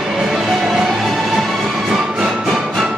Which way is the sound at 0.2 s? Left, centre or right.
Centre.